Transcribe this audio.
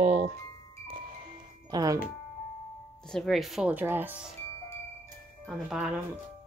It's a very full dress on the bottom.